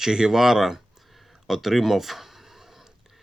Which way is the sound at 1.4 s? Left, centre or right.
Centre.